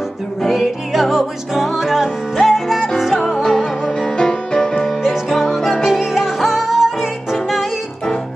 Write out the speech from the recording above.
The radio is gonna play that song. There's gonna be a heartache tonight.